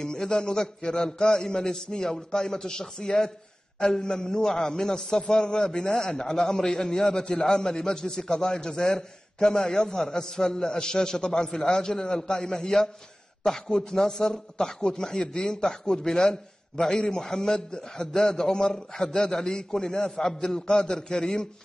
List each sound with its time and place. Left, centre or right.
0.0 s a man's voice: centre